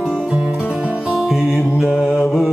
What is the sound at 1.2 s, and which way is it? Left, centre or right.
Music, centre.